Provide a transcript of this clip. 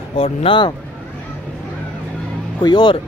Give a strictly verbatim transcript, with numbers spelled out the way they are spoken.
और ना कोई और।